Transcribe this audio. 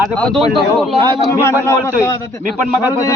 अहो, 2 तास बोललो. मी पण बोलतोय, मी पण मगापासून.